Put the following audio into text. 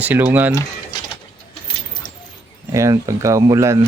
Silungan. Ayan, pagka umulan.